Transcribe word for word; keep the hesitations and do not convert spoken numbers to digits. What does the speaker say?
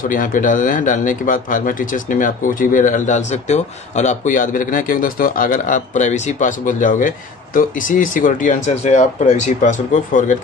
यहाँ पे डाल रहे हैं। डालने के बाद farmer teachers name में आपको कुछ भी डाल सकते हो और आपको याद भी रखना है, क्योंकि दोस्तों अगर आप प्राइवेसी पासवर्ड भूल जाओगे तो इसी सिक्योरिटी आंसर से आप प्राइवेसी पासवर्ड को फॉरगेट।